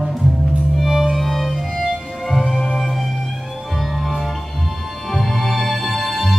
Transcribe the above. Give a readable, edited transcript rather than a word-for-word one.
(no speech)